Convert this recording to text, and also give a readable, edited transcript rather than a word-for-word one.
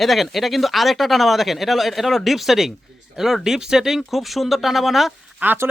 এই দেখেন, এটা কিন্তু আরেকটা টানাবানা দেখেন, এটা হলো ডিপ সেটিং, এটা হলো ডিপ সেটিং, খুব সুন্দর টানাবানা। আঁচলে।